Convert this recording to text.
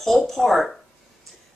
Whole part.